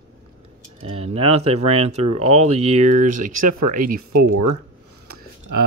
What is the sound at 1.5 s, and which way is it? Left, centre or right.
Speech, right.